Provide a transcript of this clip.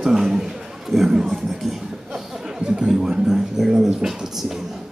Talán örülnek neki. Ezek a jó emberek. Legalább ez volt a cél.